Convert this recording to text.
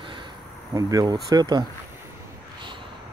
Вот белого цвета.